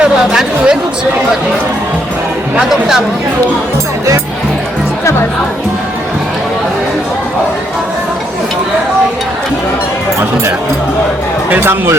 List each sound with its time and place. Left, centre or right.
0.0 s speech: centre
2.6 s speech: centre
11.5 s speech: right